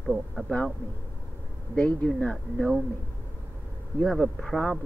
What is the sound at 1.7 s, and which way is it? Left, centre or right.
Speech, centre.